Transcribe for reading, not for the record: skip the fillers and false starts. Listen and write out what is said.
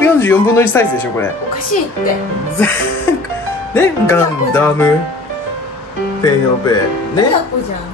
44分の1サイズでしょこれ。おかしいって。ね、ガンダムペネロペね。親子じゃん。